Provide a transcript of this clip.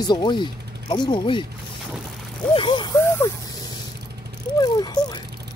Rồi, đóng rồi. Ôi ôi ôi. Ôi ôi.